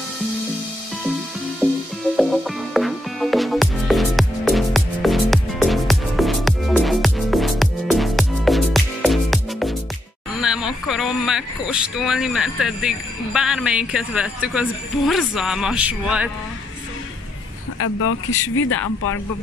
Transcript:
Nem akarom megkóstolni, mert eddig bármelyiket vettük, az borzalmas volt. Ebbe a kis vidámparkba.